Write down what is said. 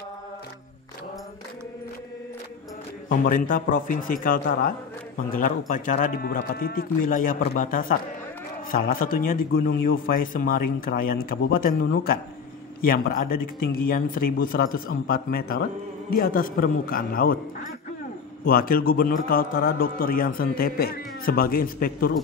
Pemerintah Provinsi Kaltara menggelar upacara di beberapa titik wilayah perbatasan, salah satunya di Gunung Yufai Semaring Krayan Kabupaten Nunukan, yang berada di ketinggian 1104 meter di atas permukaan laut. Wakil Gubernur Kaltara Dr. Yansen TP sebagai Inspektur